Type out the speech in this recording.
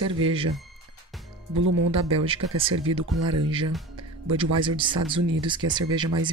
Cerveja. Blue Moon da Bélgica, que é servido com laranja. Budweiser dos Estados Unidos, que é a cerveja mais